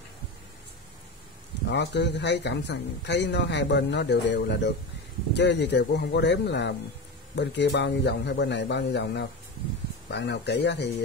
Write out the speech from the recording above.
Đó, cứ thấy cảm thấy nó hai bên nó đều đều là được, chứ Duy Kiều cũng không có đếm là bên kia bao nhiêu vòng hay bên này bao nhiêu vòng đâu. Bạn nào kỹ thì.